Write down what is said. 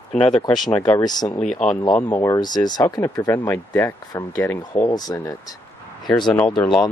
Another question I got recently on lawnmowers is, how can I prevent my deck from getting holes in it? Here's an older lawn.